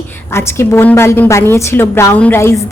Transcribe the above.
আজকে বোন বানিয়েছিল ব্রাউন রাইস।